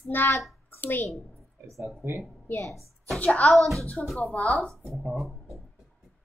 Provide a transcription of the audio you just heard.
Not clean. It's not clean? Yes. Teacher, I want to talk about Uh-huh.